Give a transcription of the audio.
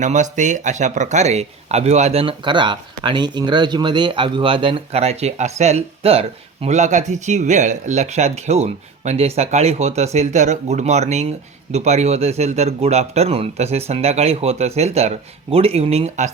नमस्ते अशा प्रकारे अभिवादन करा. आणि इंग्रजीमध्ये अभिवादन करायचे असेल तर मुलाखतीची वेळ लक्षात घेऊन, म्हणजे सकाळी होत असेल तर गुड मॉर्निंग, दुपारी होत असेल तर गुड आफ्टरनून, तसेच संध्याकाळी होत असेल तर गुड इव्हनिंग.